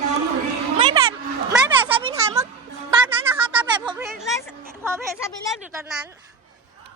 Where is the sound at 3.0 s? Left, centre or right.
Centre.